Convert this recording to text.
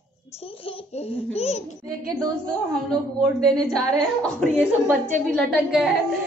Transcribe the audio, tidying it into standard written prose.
देखिए दोस्तों, हम लोग वोट देने जा रहे हैं और ये सब बच्चे भी लटक गए हैं।